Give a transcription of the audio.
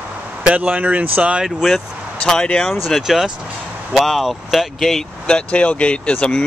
Bedliner inside with tie downs and adjust. Wow, that gate, that tailgate is